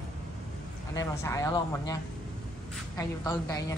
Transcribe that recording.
Anh em nào xài ở luôn mình nha. 2,4 triệu cây nha.